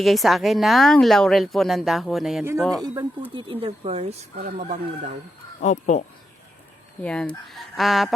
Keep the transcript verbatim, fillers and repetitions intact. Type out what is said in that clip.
Bigay sa akin ng laurel po ng dahon. Ayan po. You know, they even put it in their purse para mabango daw. Opo. Yan. Ah,